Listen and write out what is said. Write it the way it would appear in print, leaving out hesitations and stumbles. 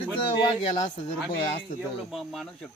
वाघ गेला असता जर असतं आम्ही एवढं तर. मानू शकतो.